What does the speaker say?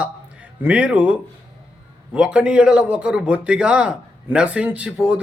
మీరు ఒకని ఎడల ఒకరు బొత్తిగా నశించిపోదు.